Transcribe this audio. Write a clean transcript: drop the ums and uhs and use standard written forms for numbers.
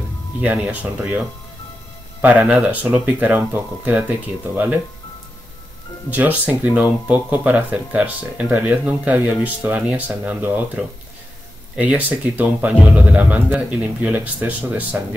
Y Anya sonrió. Para nada, solo picará un poco. Quédate quieto, ¿vale? Josh se inclinó un poco para acercarse. En realidad nunca había visto a Anya sanando a otro. Ella se quitó un pañuelo de la manga y limpió el exceso de sangre.